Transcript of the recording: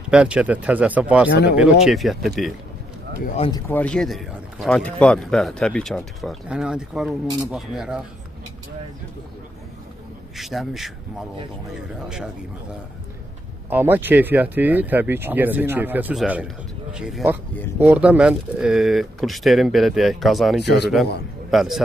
Bəlkə də təzəsi varsa da belə o keyfiyyətdə deyil. Antikvar gedir. Antikvardır, bəli, təbii ki, antikvardır. Yəni antikvar olmağına baxmayaraq işlənmiş mal olduğuna görə aşağı qiymətə. Amma keyfiyyəti təbii ki, yenə də keyfiyyət üzərindədir. Bax, orada mən Qulşterin belə deyək, qazanı görürəm. Bəli,